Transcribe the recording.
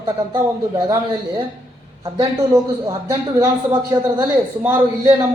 ಇರ್ತಕ್ಕಂಥ ಒಂದು ಬೆಳಗಾವಿಯಲ್ಲಿ 18 ವಿಧಾನಸಭಾ ಕ್ಷೇತ್ರದಲ್ಲಿ ಸುಮಾರು ಇಲ್ಲೇ ನಮ್ಮ.